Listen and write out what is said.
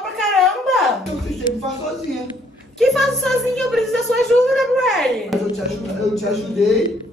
Pra caramba! Eu fiquei, me faz sozinha. Que faço sozinha? Eu preciso da sua ajuda, WL. Mas eu te ajudei.